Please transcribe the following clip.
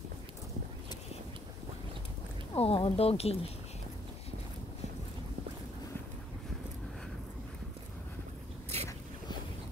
Oh, doggy.